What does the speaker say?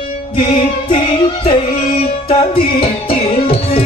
Di ti te ta di ti.